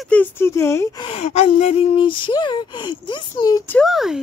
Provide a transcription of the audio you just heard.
This today and letting me share this new toy.